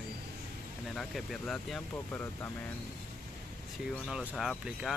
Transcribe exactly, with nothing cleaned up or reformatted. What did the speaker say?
Y genera que pierda tiempo, pero también si uno lo sabe aplicar.